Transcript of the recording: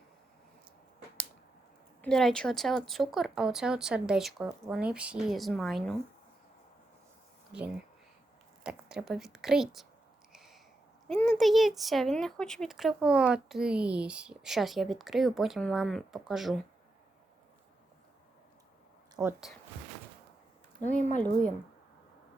До речі, оце от цукор, а оце от сердечко. Вони всі з майну. Блін. Так, треба відкрити. Він не дається, він не хоче відкриватись. Щас я відкрию, потім вам покажу. От. Ну і малюємо.